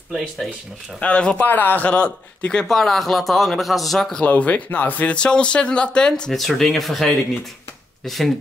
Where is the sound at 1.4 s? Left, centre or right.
Left; by 4.2 s centre.